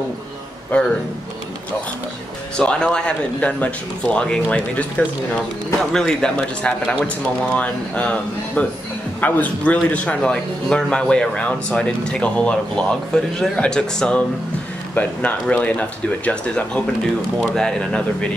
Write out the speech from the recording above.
So I know I haven't done much vlogging lately just because, you know, not really that much has happened. I went to Milan, but I was really just trying to like learn my way around, so I didn't take a whole lot of vlog footage there. I took some, but not really enough to do it justice. I'm hoping to do more of that in another video.